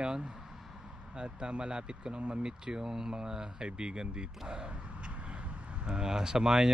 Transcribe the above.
Ngayon at malapit ko nang ma-meet yung mga kaibigan dito. Samahan niyo.